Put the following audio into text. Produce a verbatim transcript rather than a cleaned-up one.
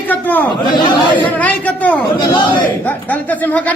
నాయకత్వం, నాయకత్వం, దళిత సింహ.